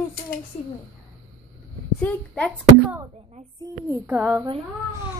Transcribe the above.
See me. See, that's Colden. I see you, Colden.